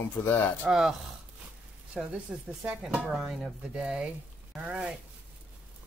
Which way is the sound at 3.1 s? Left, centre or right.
Centre.